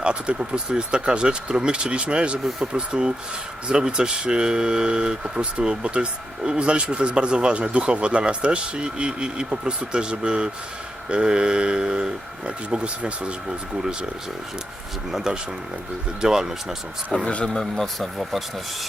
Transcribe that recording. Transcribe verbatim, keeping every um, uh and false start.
A tutaj po prostu jest taka rzecz, którą my chcieliśmy, żeby po prostu zrobić coś e, po prostu, bo to jest, uznaliśmy, że to jest bardzo ważne duchowo dla nas też i, i, i- i po prostu też, żeby e, jakieś błogosławieństwo też było z góry, że, że, że, żeby na dalszą jakby działalność naszą wspólną. A wierzymy mocno w opatrzność.